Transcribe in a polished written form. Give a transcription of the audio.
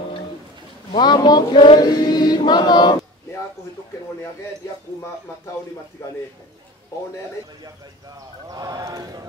Mwamũkĩri matho. Nĩ ya kũhĩtũkĩrwo nĩ agendia kuma mataũni matiganĩte ona ene.